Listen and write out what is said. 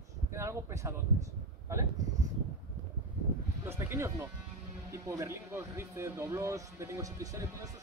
Quedan algo pesadotes, ¿vale? Los pequeños no, tipo Berlingos, Rize, Doblos, Berlingos XL, todo esto.